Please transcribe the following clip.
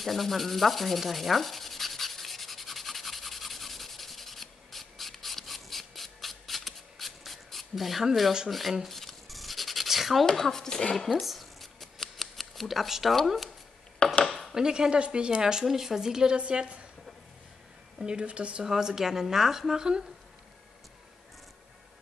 Dann nochmal mit dem Wasser hinterher. Und dann haben wir doch schon ein traumhaftes Ergebnis. Gut abstauben. Und ihr kennt das Spielchen ja schon, ich versiegle das jetzt. Und ihr dürft das zu Hause gerne nachmachen.